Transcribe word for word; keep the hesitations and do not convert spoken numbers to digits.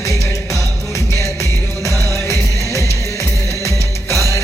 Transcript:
ആ പുണ്യ തിരുനാളിൽ.